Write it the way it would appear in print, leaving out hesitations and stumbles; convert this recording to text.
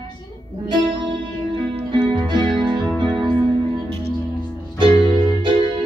(no speech)